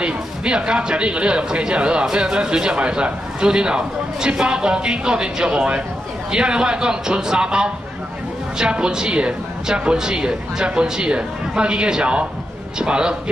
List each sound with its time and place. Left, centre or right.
0.0 s a man's voice: centre